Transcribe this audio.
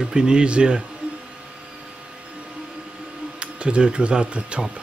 Have been easier to do it without the top.